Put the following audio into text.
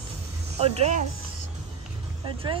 Oh, dress. A dress.